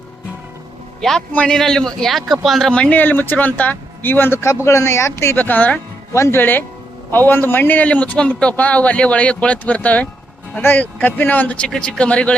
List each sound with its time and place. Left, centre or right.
1.5 s speech: centre
2.7 s speech: centre
3.0 s a man's voice: left
5.4 s a man's voice: left
6.1 s speech: left
6.4 s a man's voice: left